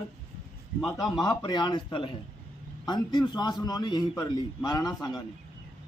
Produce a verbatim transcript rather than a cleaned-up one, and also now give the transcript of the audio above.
माँ का महाप्रयाण स्थल है। अंतिम श्वास उन्होंने यहीं पर ली, महाराणा सांगा ने।